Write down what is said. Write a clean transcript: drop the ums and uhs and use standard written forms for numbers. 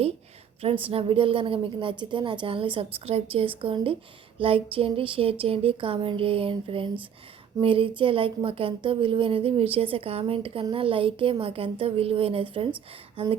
Friends, నా వీడియోలు కనుక మీకు నచ్చితే నా ఛానల్ని సబ్స్క్రైబ్ చేసుకోండి, లైక్ చేయండి, షేర్ చేయండి, కామెంట్ చేయండి ఫ్రెండ్స్. మీరు ఇచ్చే లైక్ మాకు ఎంతో విలువైనది. మీరు చేసే కామెంట్ కన్నా లైకే మాకెంతో విలువైనది ఫ్రెండ్స్. అందుకే.